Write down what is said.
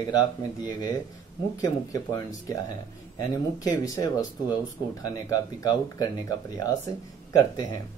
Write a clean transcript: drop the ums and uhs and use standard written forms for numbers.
Paragraph में दिए गए मुख्य मुख्य पॉइंट्स क्या हैं, यानी मुख्य विषय वस्तु है उसको उठाने का, पिक आउट करने का प्रयास करते हैं।